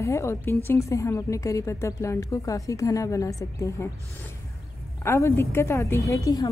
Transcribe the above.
है और पिंचिंग से हम अपने करी पत्ता प्लांट को काफ़ी घना बना सकते हैं। अब दिक्कत आती है कि